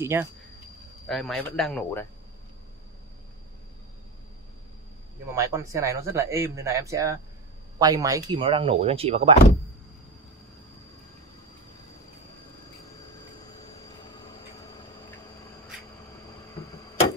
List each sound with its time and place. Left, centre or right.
0.0 s speech: centre
5.3 s speech: centre